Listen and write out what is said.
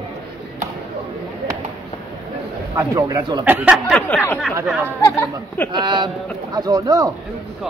I'm joking, I don't have a big number. I don't have a big number. I don't know. Who have we got?